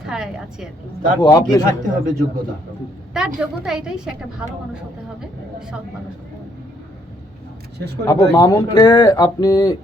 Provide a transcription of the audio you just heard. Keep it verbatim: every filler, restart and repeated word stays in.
আছি আর কি। আপু, তার কি কি আপনি- থাকতে হবে যোগ্যতা? তার যোগ্যতা এটাই, সে একটা ভালো মানুষ হতে হবে, সৎ মানুষ হতে হবে। আপু, মামুনকে আপনি।